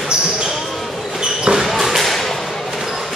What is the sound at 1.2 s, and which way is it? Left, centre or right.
Basketball bounce, right.